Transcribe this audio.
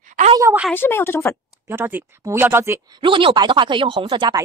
哎呀，我还是没有这种粉，不要着急，不要着急。如果你有白的话，可以用红色加白。